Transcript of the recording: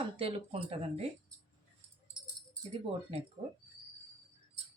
అంతే లుక్ ఉంటుందండి. ఇది బోట్ నెక్.